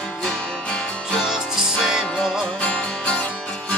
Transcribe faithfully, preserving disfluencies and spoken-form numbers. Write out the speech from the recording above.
Yeah, just the same, Lord.